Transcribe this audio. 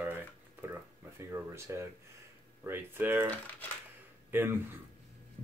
Sorry, put my finger over his head right there. And